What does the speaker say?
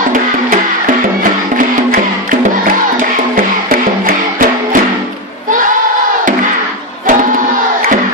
(no speech)